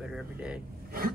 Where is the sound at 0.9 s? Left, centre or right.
Right.